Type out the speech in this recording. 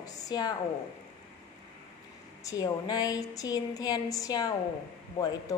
下午 chiều nay, 今天下午 buổi tối.